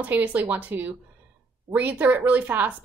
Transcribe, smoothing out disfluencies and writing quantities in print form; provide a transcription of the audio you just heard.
Simultaneously want to read through it really fast.